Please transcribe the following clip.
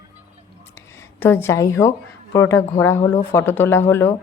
তো যাই হোক, পুরোটা ঘোরা হলো, ফটো তোলা হলো।